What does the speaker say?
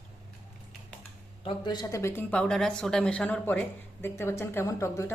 টক দইয়ের সাথে baking powder আর soda মেশানোর পরে দেখতে পাচ্ছেন কেমন টক দইটা।